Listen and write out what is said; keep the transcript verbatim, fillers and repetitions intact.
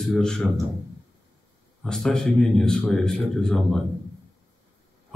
Совершенным. Оставь имение свое и следуй за мной.